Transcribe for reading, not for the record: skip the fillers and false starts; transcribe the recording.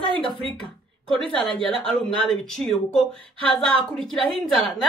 Azahinga Afurika, korona izarangira ari umwami ibiciro, kuko hazakurikiraho inzara.